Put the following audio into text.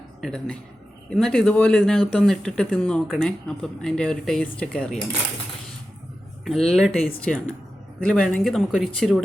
ഇടണേ. എന്നിട്ട് ഇതുപോലെ ഇതിനകത്തൊന്ന് ഇട്ടിട്ട് തിന്ന് നോക്കണേ. അപ്പം അതിന്റെ ഒരു ടേസ്റ്റൊക്കെ അറിയാൻ പറ്റും. നല്ല ടേസ്റ്റിയാണ്. ഇതിൽ വേണമെങ്കിൽ നമുക്കൊരു ഇച്ചിരി കൂടെ.